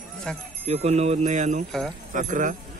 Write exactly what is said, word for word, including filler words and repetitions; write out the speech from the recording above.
सांग. एकोणनव्वद नव्याण्णव हा. अकरा.